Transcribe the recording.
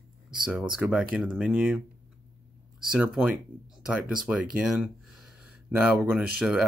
So let's go back into the menu. Centerpoint type display again. Now we're going to show